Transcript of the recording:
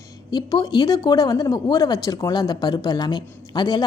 இப்போது இது கூட வந்து நம்ம ஊற வச்சுருக்கோம்ல அந்த பருப்பு எல்லாமே, அது எல்லாம்.